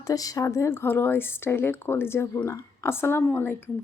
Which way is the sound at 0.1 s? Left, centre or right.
Left.